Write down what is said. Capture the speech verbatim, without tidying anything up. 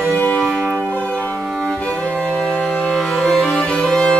(no speech)